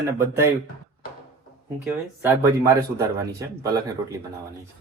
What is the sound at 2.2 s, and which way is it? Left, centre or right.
A man's voice, centre.